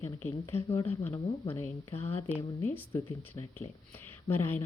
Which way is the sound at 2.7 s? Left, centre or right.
Centre.